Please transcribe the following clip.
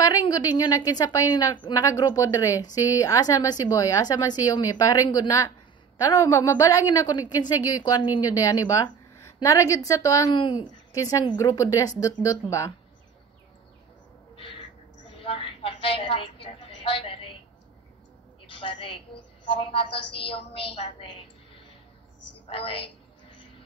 Paring gud ninyo na kinsa pa yung nakagrupo dire. Si asa man si Boy, asa man si Yumi, paring gud na. Tano mabalangin ako ni kinsa gyud kuan ninyo diyan ba? Nara gyud sa to ang kinsang grupo dress dot dot ba? Patay na. Iparing. Iparing. Paring na to si Yumi. Iparing. Si Boy.